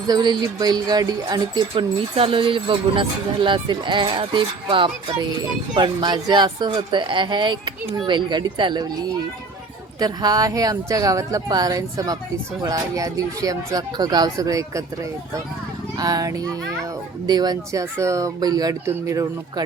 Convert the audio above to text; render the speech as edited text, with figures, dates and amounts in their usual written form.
सजवलेली बैलगाडी आणि ते पण मी चालवलेली बघून असं झालं असेल, अरे बापरे. पण माझं असं होतं, मी बैलगाडी चालवली. तर हा आहे आमच्या गावातला पारायण समाप्ती सोहळा. या दिवशी आमचं अख्खं गाव सगळं एकत्र येतं आणि देवांची असं बैलगाडीतून मिरवणूक काढ.